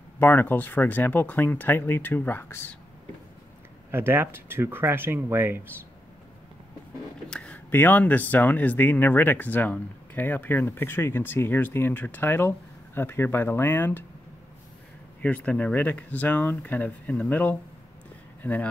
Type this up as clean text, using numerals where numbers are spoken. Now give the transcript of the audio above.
Barnacles, for example, cling tightly to rocks. Adapt to crashing waves. Beyond this zone is the neritic zone. Okay, up here in the picture you can see here's the intertidal, up here by the land. Here's the neritic zone, kind of in the middle. And then